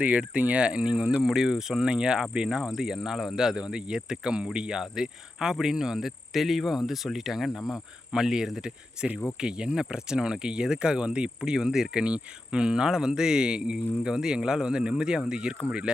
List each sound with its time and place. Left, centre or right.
0.0 s insect: right
0.6 s cricket: right
1.2 s speech: centre
2.3 s cricket: right
2.7 s speech: centre
4.5 s cricket: right
4.8 s speech: centre
9.4 s cricket: right